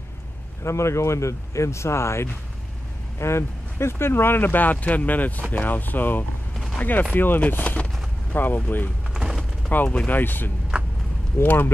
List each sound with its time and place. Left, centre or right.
0.7 s speech: left
9.1 s a sound: centre
9.8 s speech: left
10.1 s speech: left
10.7 s a sound: right
11.4 s speech: left